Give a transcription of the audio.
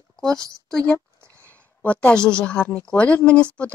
коштує. От теж дуже гарний колір, мені сподобався.